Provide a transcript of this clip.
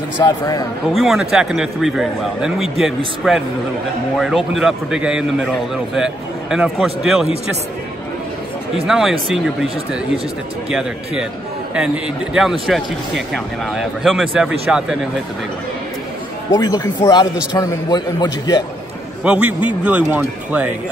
Inside for Aaron. But we weren't attacking their three very well. Then we did. We spread it a little bit more. It opened it up for Big A in the middle a little bit. And of course, Dill, he's not only a senior, but he's just a together kid. And down the stretch, you just can't count him out ever. He'll miss every shot, then he'll hit the big one. What were you looking for out of this tournament, and what'd you get? Well, we really wanted to play.